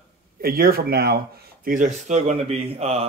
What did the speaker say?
A year from now, these are still going to be